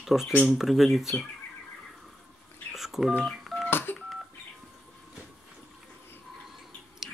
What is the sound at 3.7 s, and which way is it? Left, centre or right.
Telephone dialing, left.